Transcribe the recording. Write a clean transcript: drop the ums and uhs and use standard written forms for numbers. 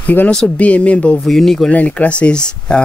You can also be a member of Unique Online Classes.